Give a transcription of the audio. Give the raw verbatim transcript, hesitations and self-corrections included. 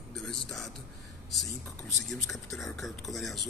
Deu resultado. Sim, conseguimos capturar o colarinho azul.